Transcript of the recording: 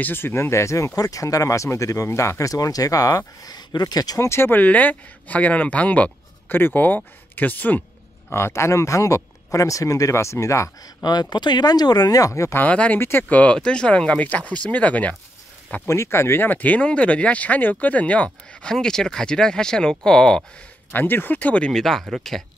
계실 수 있는데 저는 그렇게 한다는 말씀을 드려봅니다. 그래서 오늘 제가 이렇게 총채벌레 확인하는 방법, 그리고 곁순 따는 방법, 그걸 한번 설명드려 봤습니다. 보통 일반적으로는요, 이 방아다리 밑에 거 어떤 식으로 하는가 하면 쫙 훑습니다. 그냥 바쁘니까. 왜냐하면 대농들은 일할 시간이 없거든요. 한 개씩으로 가지런히 할 시간 없고 완전히 훑어버립니다. 이렇게.